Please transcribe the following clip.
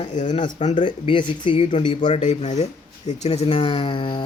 இது வந்து நான் ஸ்ப்ளெண்டர் BS6 E20 போகிற டைப்னா இது. இது சின்ன சின்ன.